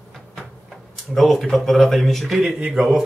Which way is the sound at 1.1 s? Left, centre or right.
Centre.